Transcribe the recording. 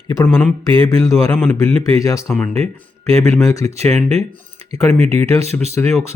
ఇప్పుడు మనం pay bill ద్వారా మన బిల్ని పే చేస్తామండి. పే బిల్ మీద క్లిక్ చేయండి. ఇక్కడ మీ డీటెయిల్స్ చూపిస్తుంది. ఒకసారి.